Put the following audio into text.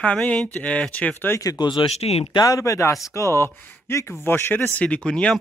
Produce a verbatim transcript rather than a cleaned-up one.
همه این چفتایی که گذاشتیم، درب دستگاه یک واشر سیلیکونی هم.